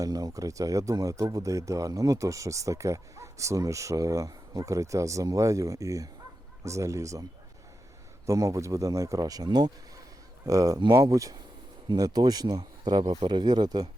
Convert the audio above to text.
Укриття. Я думаю, то буде ідеально. Ну, то щось таке суміш укриття з землею і залізом. То, мабуть, буде найкраще. Ну, мабуть, не точно, треба перевірити.